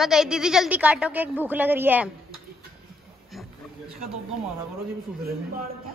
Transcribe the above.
मैं गई दीदी जल्दी काटो केक, भूख लग रही है। इसका दो दो मारा करो जी, सुधरे।